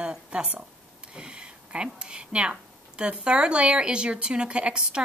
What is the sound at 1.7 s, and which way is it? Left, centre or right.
Speech, centre.